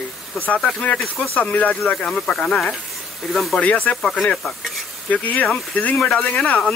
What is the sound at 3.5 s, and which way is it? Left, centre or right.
Speech, left.